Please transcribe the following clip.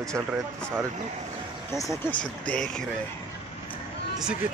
चल रहे थे सारे लोग कैसे कैसे देख रहे हैं, जैसे कि।